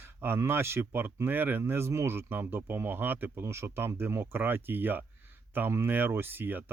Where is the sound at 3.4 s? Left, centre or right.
Right.